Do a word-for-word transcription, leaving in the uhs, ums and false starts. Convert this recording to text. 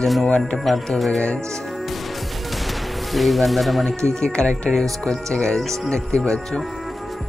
জন্য ওয়ানটা পারতে হবে গাইজ। এই বান্দাটা মানে কি কি ক্যারেক্টার ইউজ করছে গাইজ, দেখতে পাচ্ছ।